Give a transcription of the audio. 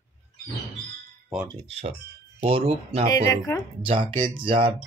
পরে সব পড়ুক না পড়ুক, যাকে যার।